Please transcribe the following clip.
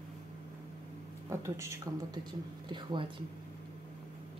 По точечкам вот этим прихватим.